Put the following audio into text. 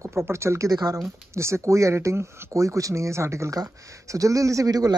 Proper चल के दिखा रहा हूँ, जिससे कोई एडिटिंग कोई कुछ नहीं है इस आर्टिकल का। सो जल्दी जल्दी से वीडियो को।